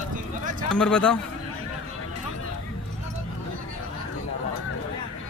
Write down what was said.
Number बताओ।